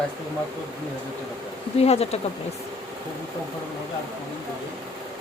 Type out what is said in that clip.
Price মাত্র 2000 টাকা price. 2000 টাকা প্রাইস। খুবই কমফোর্টেবল হবে, আনকমন।